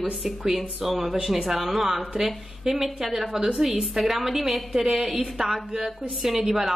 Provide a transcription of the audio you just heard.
Queste qui, insomma, poi ce ne saranno altre, e mettiate la foto su Instagram, di mettere il tag questione di